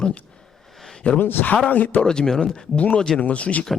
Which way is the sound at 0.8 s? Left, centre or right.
Centre.